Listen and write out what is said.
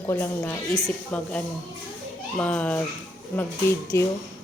Ko lang naisip mag-video.